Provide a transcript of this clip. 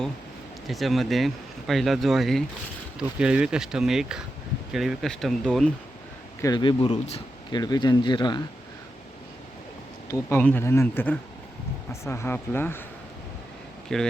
त्याच्यामध्ये पहिला जो आहे तो केळवे कस्टम 1, केळवे कस्टम 2, केळवे बुरुज, केळवे जंजिरा. तो पाहून झाल्यानंतर असा हा आपला केळवे.